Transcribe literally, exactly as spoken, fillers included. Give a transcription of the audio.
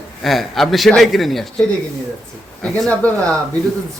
হ্যাঁ, আপনি সেটাই কিনে নিয়ে আসছেন। সেটাই কিনে নিয়ে যাচ্ছি। এখানে আপনার ভিডিওতে।